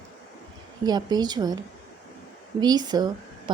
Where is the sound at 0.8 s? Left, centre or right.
Centre.